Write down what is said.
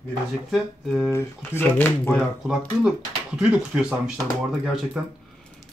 Verilecekti. Kutuyla bayağı kulaklığın da kutuyu da kutuya sarmışlar bu arada. Gerçekten.